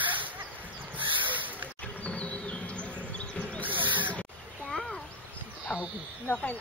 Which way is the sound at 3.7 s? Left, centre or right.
Right.